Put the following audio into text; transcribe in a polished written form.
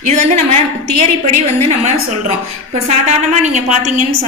இது வந்து நம்ம தியரி படி வந்து நம்ம சொல்கிறோம். இப்போ சாதாரணமாக நீங்கள் பார்த்தீங்கன்னு.